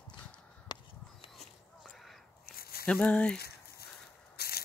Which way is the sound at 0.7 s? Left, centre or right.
Left.